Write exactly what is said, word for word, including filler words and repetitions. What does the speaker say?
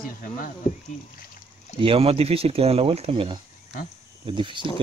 Remar aquí. Y es más difícil que den la vuelta, mira. ¿Ah? Es difícil que